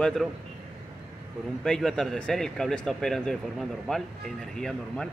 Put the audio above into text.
Con un bello atardecer, el cable está operando de forma normal, energía normal.